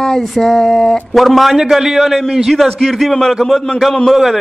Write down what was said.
War maanyo galiyone minshidaas kiirtiba malkamood mankama moogada.